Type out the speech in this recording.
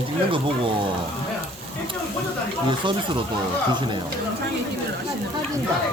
찍는 거 보고 이게 서비스로 또 주시네요. 영상의 힘을 아시는.